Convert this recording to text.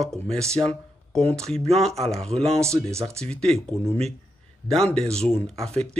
Commercial contribuant à la relance des activités économiques dans des zones affectées.